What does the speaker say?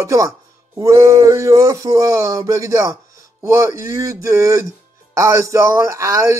Come on. Where you're from. Break it down. What you did as long as.